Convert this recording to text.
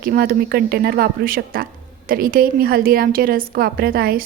किंवा तुम्ही कंटेनर वापरू शकता. तर इथे मी हल्दीरामचे रस्क वापरत आहे.